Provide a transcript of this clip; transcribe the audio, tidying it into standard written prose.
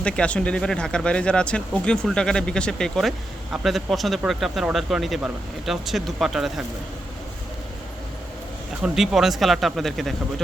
Cash on delivery, ঢাকার বাইরে যারা আছেন অগ্রিম ফুল টাকাটা বিকাশে পে করে আপনাদের পছন্দের প্রোডাক্ট আপনারা অর্ডার করে নিতে পারবেন। এটা হচ্ছে দুপাট্টাটা থাকবে। এখন ডিপ অরেঞ্জ কালারটা আপনাদেরকে দেখাবো। এটা।